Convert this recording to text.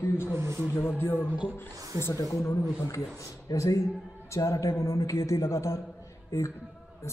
उसका मुंहतोड़ जवाब दिया और उनको इस अटैक को उन्होंने विफल किया। ऐसे ही 4 अटैक उन्होंने किए थे लगातार। एक।